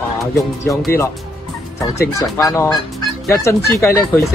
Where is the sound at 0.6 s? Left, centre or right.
Centre.